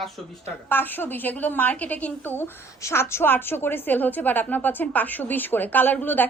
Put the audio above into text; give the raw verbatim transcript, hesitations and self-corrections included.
পাঁচশো বিশ টাকা। পাঁচশো বিশ। এগুলো মার্কেটে কিন্তু সাতশো আটশো করে সেল হচ্ছে, বাট আপনার পাচ্ছেন পাঁচশো বিশ করে। কালারগুলো।